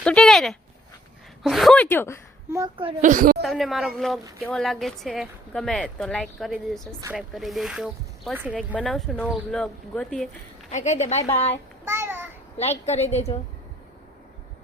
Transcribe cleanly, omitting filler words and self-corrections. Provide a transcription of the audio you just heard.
તૂટી ગઈ ને? હું થયું? તમને મારો બ્લોગ કેવો લાગે છે? ગમે તો લાઈક કરી દેજો, સબસ્ક્રાઈબ કરી દેજો. પછી કંઈક બનાવશું, નવો બ્લોગ ગોતીએ. આ કહી દે bye bye. Like કરી દેજો.